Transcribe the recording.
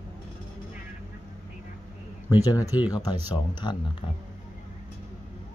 มีเจ้าหน้าที่เข้าไป2ท่านนะครับ